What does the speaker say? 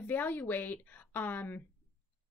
Evaluate.